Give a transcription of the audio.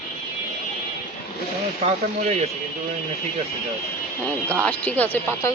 পাতা মরে গেছে, কিন্তু এমনি ঠিক আছে গাছ। হ্যাঁ, গাছ ঠিক আছে, পাতা।